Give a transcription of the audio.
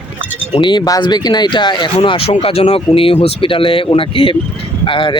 উনি বাঁচবে কিনা এটা এখনও আশঙ্কাজনক। উনি হসপিটালে ওনাকে।